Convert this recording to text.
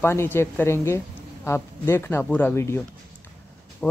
पानी चेक करेंगे, आप देखना पूरा वीडियो।